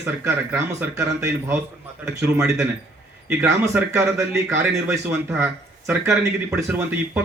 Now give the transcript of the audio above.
ಸರ್ಕಾರ, ಗ್ರಾಮ ಸರ್ಕಾರ ಅಂತ ಏನು ಭಾವಿಸ್ಕೊಂಡು ಮಾತಾಡಕ್ಕೆ ಶುರು ಮಾಡಿದ್ದೇನೆ. ಈ ಗ್ರಾಮ ಸರ್ಕಾರದಲ್ಲಿ ಕಾರ್ಯನಿರ್ವಹಿಸುವಂತಹ ಸರ್ಕಾರ ನಿಗದಿಪಡಿಸಿರುವಂತಹ 20.